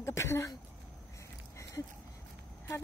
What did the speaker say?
Ka phlang.